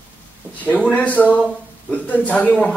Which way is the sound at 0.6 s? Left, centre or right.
Left.